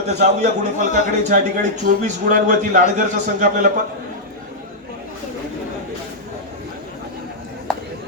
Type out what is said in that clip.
जाऊया गुणफलकाकडे, ज्या ठिकाणी 24 गुणांवरती लाडघरचा संघ आपल्याला.